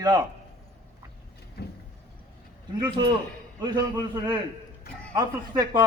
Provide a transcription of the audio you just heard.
김주수 의성군수는 압수수색과